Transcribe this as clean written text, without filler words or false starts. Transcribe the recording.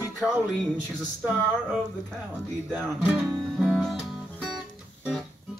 Colleen, she's a star of the county down.